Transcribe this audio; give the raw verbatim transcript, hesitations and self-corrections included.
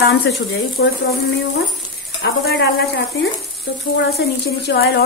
आराम से छूट जाएगी, कोई प्रॉब्लम नहीं होगा। आप अगर डालना चाहते हैं तो थोड़ा सा नीचे नीचे ऑयल और।